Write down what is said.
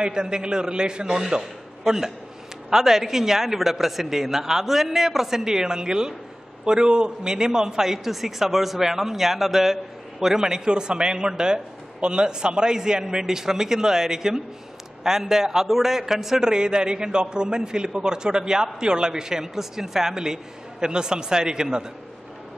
എന്തെങ്കിലും റിലേഷൻ ഉണ്ടോ? ഉണ്ട്. അതായിരിക്കും ഞാൻ ഇവിടെ പ്രസൻറ്റ് ചെയ്യുന്നത്. അത് തന്നെ പ്രസൻറ്റ് ചെയ്യണമെങ്കിൽ ഒരു minimum 5 to 6 hours വേണം. ഞാനത് ഒരു മണിക്കൂർ സമയം കൊണ്ട് ഒന്ന് സമറൈസ് ചെയ്യാൻ വേണ്ടി ശ്രമിക്കുന്നതായിരിക്കും. And അതൂടെ consider ചെയ്തായിരിക്കും doctor Oommen Philip കുറച്ചുകൂടെ വ്യാപ്തിയുള്ള വിഷയം ക്രിസ്ത്യൻ ഫാമിലി എന്ന് സംസാരിക്കുന്നത്.